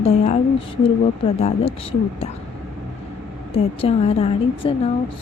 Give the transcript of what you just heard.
दयाळू, शूर व प्रजादक्ष होता. त्याच्या राणीचं नाव.